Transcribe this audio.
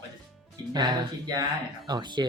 ว่าจะกินยาก็ฉีดยาเนี่ยครับ โอเค